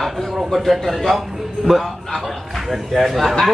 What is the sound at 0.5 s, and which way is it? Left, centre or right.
Speech, centre.